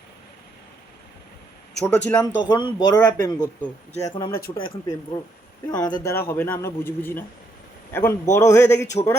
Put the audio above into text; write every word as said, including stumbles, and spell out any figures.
ছোটো ছিলাম তখন বড়রা প্রেম করতো, যে এখন আমরা ছোটো, এখন প্রেম করব, প্রেম আমাদের দ্বারা হবে না, আমরা বুঝি বুঝি না। এখন বড় হয়ে দেখি ছোটরা।